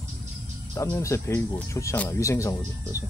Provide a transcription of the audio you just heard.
땀 냄새 배이고 좋지 않아, 위생상으로도. 그래서.